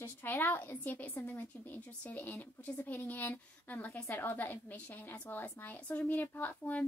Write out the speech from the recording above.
Just try it out and see if it's something that you'd be interested in participating in. Like I said, all that information as well as my social media platforms.